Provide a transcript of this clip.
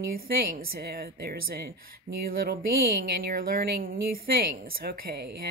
New things. There's a new little being and you're learning new things. Okay.